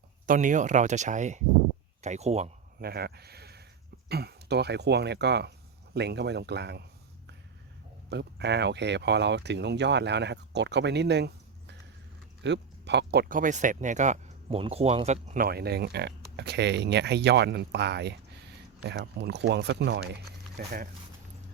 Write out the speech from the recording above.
ต้นนี้เราจะใช้ ไขควงนะฮะ ตัวไขควงเนี่ยก็เล็งเข้าไปตรงกลาง ปึ๊บโอเค พอเราถึงตรงยอดแล้วนะฮะกดเข้าไปนิดนึง ปึ๊บพอกดเข้าไปเสร็จเนี่ยก็หมุนควงสักหน่อยหนึ่งอ่ะโอเคอย่างเงี้ยให้ยอดมันตาย นะครับ หมุนควงสักหน่อยนะฮะ